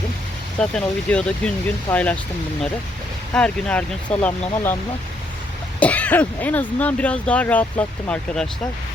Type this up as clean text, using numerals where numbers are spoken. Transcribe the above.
Zaten o videoda gün gün paylaştım bunları. Her gün her gün salamla malamla. En azından biraz daha rahatlattım arkadaşlar.